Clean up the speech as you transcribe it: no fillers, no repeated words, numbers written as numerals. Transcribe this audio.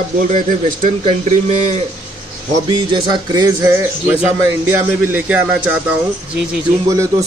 आप बोल रहे थे वेस्टर्न कंट्री में हॉबी जैसा क्रेज है, वैसा मैं इंडिया में भी लेके आना चाहता हूँ। जी। क्यों बोले तो।